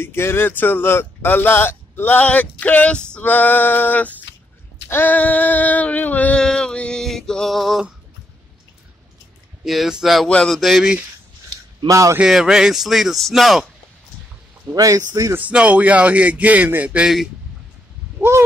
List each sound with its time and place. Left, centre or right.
0.0 s speech: left; by 3.1 s centre
3.2 s speech: left
5.0 s a sound: left
6.4 s music: centre
9.7 s speech: centre
10.2 s speech: centre
10.6 s speech: centre
11.9 s a man's voice: right
12.3 s speech: centre
14.8 s a man's voice: right
15.5 s speech: right